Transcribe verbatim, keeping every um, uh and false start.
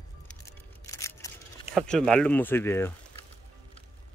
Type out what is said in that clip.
삽주 마른 모습이에요.